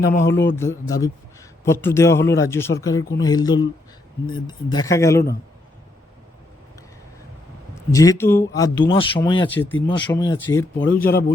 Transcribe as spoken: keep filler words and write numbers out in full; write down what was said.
নামা হলো, দাবিপত্র দেওয়া হলো, রাজ্য সরকারের কোনো হেলদোল দেখা গেল না। যেহেতু আর দু মাস সময় আছে, তিন মাস সময় আছে, এর পরেও যারা।